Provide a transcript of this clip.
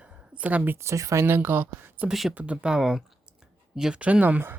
Zrobić coś fajnego, co by się podobało dziewczynom.